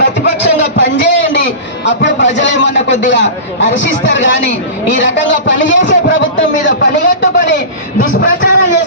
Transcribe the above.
ప్రతిపక్షంగా పనిచేయండి, అప్పుడు ప్రజలేమన్నా కొద్దిగా హర్షిస్తారు. కానీ ఈ రకంగా పనిచేసే ప్రభుత్వం మీద పనిగట్టుకొని దుష్ప్రచారం.